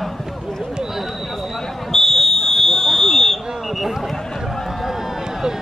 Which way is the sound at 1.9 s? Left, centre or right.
Centre.